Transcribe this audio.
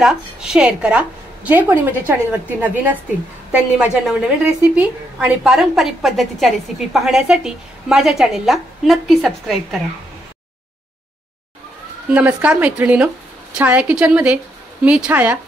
Share करा. जे कोणी माझ्या चॅनेलवरती नवीन असतील त्यांनी माझ्या नवनवीन रेसिपी आणि पारंपरिक पद्धतीच्या रेसिपी पाहण्यासाठी माझ्या चॅनेलला नक्की सबस्क्राईब करा. नमस्कार मैत्रिणींनो, छाया किचनमध्ये मी छाया.